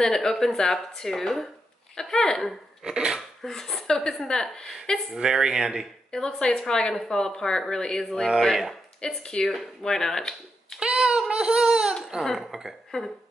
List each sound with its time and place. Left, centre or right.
0.0 s speech: centre
2.8 s a sound: centre
3.2 s speech: centre
5.1 s a sound: centre
6.1 s speech: centre
9.0 s speech: centre
10.8 s a sound: centre
12.3 s speech: centre
12.9 s speech: centre